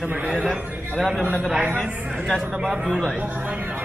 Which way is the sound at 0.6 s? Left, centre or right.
Right.